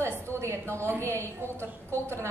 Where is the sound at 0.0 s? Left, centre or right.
Right.